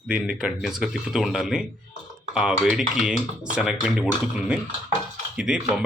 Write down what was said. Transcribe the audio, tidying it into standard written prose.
దీన్ని కంటిన్యూస్గా తిప్పుతూ ఉండాలి. ఆ వేడికి శనగపిండి ఉడుకుతుంది. ఇది బొంబాయి.